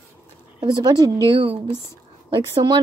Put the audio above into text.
It was a bunch of noobs. Like, someone